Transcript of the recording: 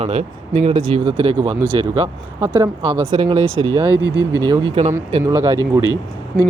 നിങ്ങളുടെ ജീവിതത്തിലേക്ക് വന്നു ചേരുക. അത്തരം അവസരങ്ങളെ ശരിയായ രീതിയിൽ വിനിയോഗിക്കണം എന്നുള്ള കാര്യം കൂടി.